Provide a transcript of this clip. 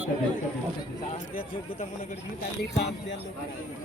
যোগ্যতা মনে করি তাহলে।